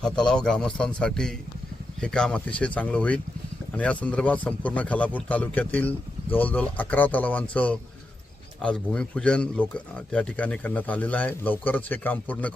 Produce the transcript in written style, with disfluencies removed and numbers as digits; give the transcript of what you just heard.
हा तलाव ग्रामस्थांसाठी हे काम अतिशय चांगलं होईल आणि या संदर्भात संपूर्ण खालापूर तालुक्यातील जवळजवळ 11 तलावांचं आज भूमिपूजन त्या ठिकाणी करण्यात आलेलं आहे. लवकरच हे काम पूर्ण.